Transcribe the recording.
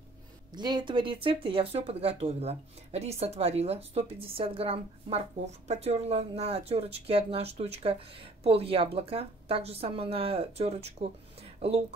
Для этого рецепта я все подготовила. Рис отварила 150 грамм, морковь потерла на терочке одна штучка, пол яблока, также само на терочку, лук.